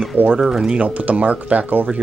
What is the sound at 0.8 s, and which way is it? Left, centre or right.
Speech, right.